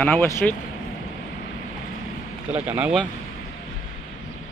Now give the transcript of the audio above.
Kanawha Street. Esta es la Kanawha.